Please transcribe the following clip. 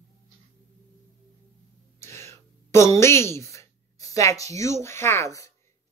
Believe that you have